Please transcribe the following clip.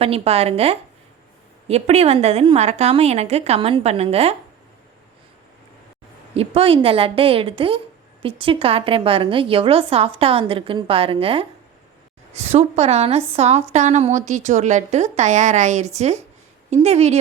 பண்ணி பாருங்கள். எப்படி வந்ததுன்னு மறக்காமல் எனக்கு கமெண்ட் பண்ணுங்கள். இப்போ இந்த லட்டை எடுத்து பிச்சு காட்டுறேன் பாருங்கள், எவ்வளோ சாஃப்டாக வந்திருக்குன்னு பாருங்கள். சூப்பரான சாஃப்டான மோத்திச்சூர் லட்டு தயாராகிருச்சு. இந்த வீடியோ.